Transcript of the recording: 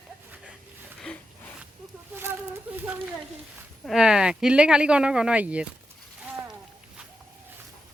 হ্যাঁ, হিললে খালি ঘন ঘন আইয়ে।